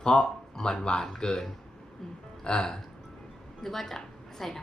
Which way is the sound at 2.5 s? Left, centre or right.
Left.